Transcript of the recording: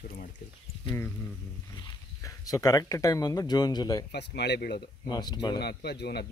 ಶುರು ಮಾಡ್ತೀವಿ. ಹ್ಞೂ ಹ್ಞೂ ಹ್ಞೂ ಹ್ಞೂ so correct time ಬಂದ್ಬಿಟ್ಟು June July. First ಮಳೆ ಬೀಳೋದು. First June ಅಥವಾ ಜೂನ್.